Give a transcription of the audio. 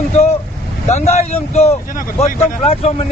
దందాయుధంతో మొత్తం ప్లాట్ఫామ్.